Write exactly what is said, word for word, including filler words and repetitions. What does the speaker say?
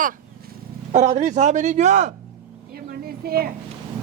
રાધડી સાહેબ એની ગયો. એ મને છે.